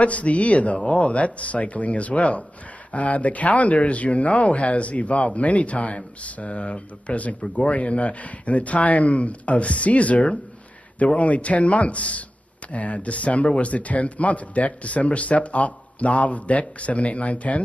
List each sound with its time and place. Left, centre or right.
0.0 s speech: left